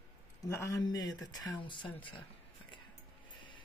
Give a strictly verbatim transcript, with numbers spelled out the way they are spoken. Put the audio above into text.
That are near the town centre. Okay.